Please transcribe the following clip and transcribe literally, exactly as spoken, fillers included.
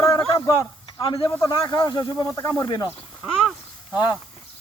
একটা কাম কর, আমি যে মতো না খাওয়া শেষ হবে মতো কাম করবি না। হ্যাঁ।